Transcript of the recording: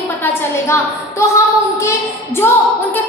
पता चलेगा। तो हम उनके जो उनके।